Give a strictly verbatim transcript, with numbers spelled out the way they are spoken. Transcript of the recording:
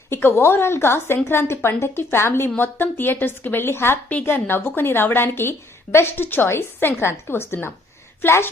ఇక ఓవరాల్ గా సంక్రాంతి పండక్కి ఫ్యామిలీ మొత్తం థియేటర్స్ కి వెళ్లి హ్యాపీగా నవ్వుకొని రావడానికి బెస్ట్ చాయిస్ సంక్రాంతికి వస్తున్నాం. ఫ్లాష్.